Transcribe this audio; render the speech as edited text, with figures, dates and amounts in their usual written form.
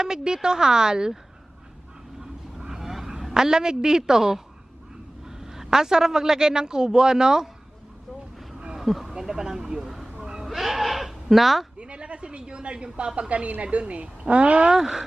Lamig dito, Hal. Ang lamig dito. Ang sarap maglagay ng kubo, ano? Ganda pa ng view. Na? Dinala kasi ni Junard yung papag kanina dun eh. Ah.